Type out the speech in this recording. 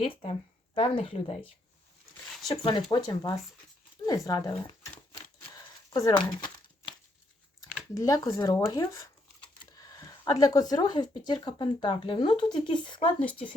Вірте певних людей, щоб вони потім вас не зрадили. Козироги. Для козирогів. А для козирогів п'ятірка пентаклів. Ну, тут якісь складності.